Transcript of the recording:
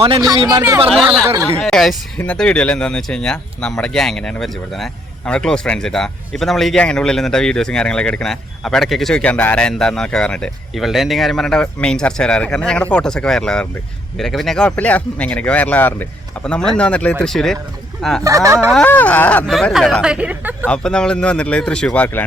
മോനെ, നീ വിമാനത്തിൽ പറഞ്ഞു. Guys, ഇന്നത്തെ വീഡിയോയിൽ എന്താണെന്ന് വെച്ച് കഴിഞ്ഞാൽ നമ്മുടെ ഗ്യാങ്ങിനെയാണ് പരിചയപ്പെടുത്തണേ, നമ്മുടെ ക്ലോസ് ഫ്രണ്ട്സ് ഇട്ടാ. ഇപ്പം നമ്മൾ ഈ ഗ്യാങ്ങിന്റെ ഉള്ളിൽ നിന്നിട്ട് വീഡിയോസും കാര്യങ്ങളൊക്കെ എടുക്കണേ. അപ്പോൾ ഇടയ്ക്കൊക്കെ ചോദിക്കാറുണ്ട് ആരാ എന്താന്നൊക്കെ പറഞ്ഞിട്ട്. ഇവളുടെ എന്തെങ്കിലും കാര്യം പറഞ്ഞിട്ട് മെയിൻ ചർച്ച വരാറ്, കാരണം ഞങ്ങളുടെ ഫോട്ടോസൊക്കെ വൈറലാകാറുണ്ട്. ഇവരൊക്കെ പിന്നെ കുഴപ്പമില്ല, എങ്ങനെയൊക്കെ വൈറലാകാറുണ്ട്. അപ്പോൾ നമ്മൾ ഇന്ന് വന്നിട്ടുള്ളത് തൃശ്ശൂർ, ആ ആ, ആ, അന്ത വരില്ലടാ. അപ്പം നമ്മൾ ഇന്ന് വന്നിട്ടുള്ളത് തൃശ്ശൂർ പാർക്കിലാണ്.